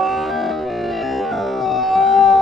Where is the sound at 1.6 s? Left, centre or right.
Centre.